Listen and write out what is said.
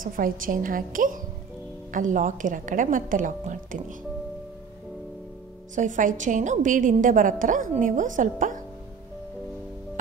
So 5 chain ಹಾಕಿ ಅಲ್ಲಿ lock ಇರೋ ಕಡೆ ಮತ್ತೆ ಲಾಕ್ ಮಾಡ್ತೀನಿ. ಸೊ ಈ 5 ಚೈನು ಬೀಡ್ ಹಿಂದೆ ಬರೋ ಥರ ನೀವು ಸ್ವಲ್ಪ.